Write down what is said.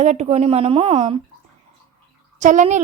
వడగట్టుకొని మనము చల్లని.